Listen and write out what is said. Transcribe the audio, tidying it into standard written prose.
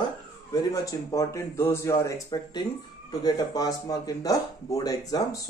Very much important those you are expecting to get a pass mark in the board exams.